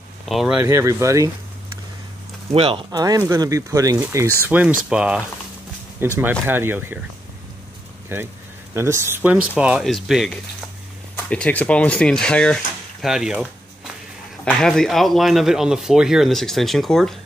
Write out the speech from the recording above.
All right, hey everybody. Well, I am going to be putting a swimspa into my patio here. Okay. Now this swim spa is big. It takes up almost the entire patio. I have the outline of it on the floor here in this extension cord.